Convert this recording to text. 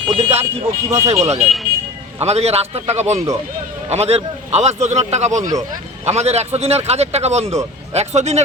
ওদেরকে আর কি ভাষায় বলা যায়? আমাদেরকে রাস্তার টাকা বন্ধ, আমাদের আবাস যোজনার টাকা বন্ধ, আমাদের 100 দিনের কাজের টাকা বন্ধ, 100 দিনের।